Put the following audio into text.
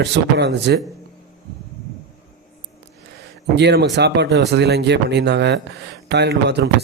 சூப்பராக இருந்துச்சு. இங்கேயே நமக்கு சாப்பாட்டு வசதியெல்லாம் இங்கேயே பண்ணியிருந்தாங்க. Toilet bathroom.